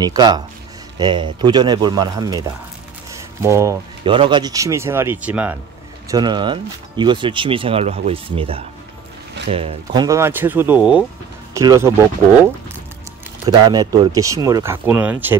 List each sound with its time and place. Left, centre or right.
0.0 s speech: centre
13.7 s speech: centre